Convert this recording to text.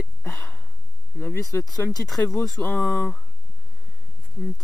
À mon avis, ça doit être soit une petite Revo, soit une